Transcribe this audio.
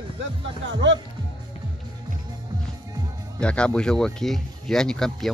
E acaba o jogo aqui. Gerne campeão.